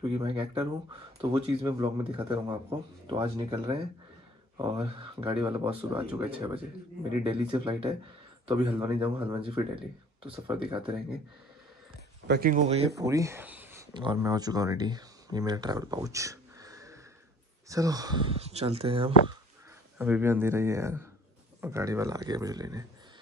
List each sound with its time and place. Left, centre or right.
0.0 s speech: centre
5.5 s speech: centre
6.2 s speech: centre
12.3 s speech: right
13.0 s speech: centre
20.0 s speech: centre